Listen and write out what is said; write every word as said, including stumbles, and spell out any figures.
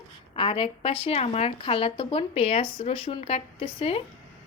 আর এক পাশে আমার খালাতো বোন পেঁয়াজ রসুন কাটতেছে।